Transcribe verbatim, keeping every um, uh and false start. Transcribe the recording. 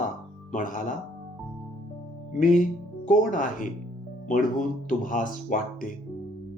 म्हणाला, मी कोण आहे म्हणून तुम्हास वाटते?